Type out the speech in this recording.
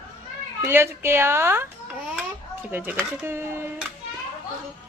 빌려줄게요. 네. 지글지글지글.